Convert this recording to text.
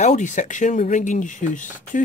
Aldi section, we're bringing you two.